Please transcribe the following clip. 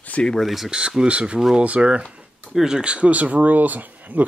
See where these exclusive rules are. Here's your exclusive rules. Looks